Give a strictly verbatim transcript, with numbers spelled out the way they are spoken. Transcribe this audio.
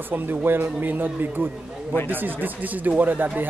From the well may not be good, but this is this, this is the water that they.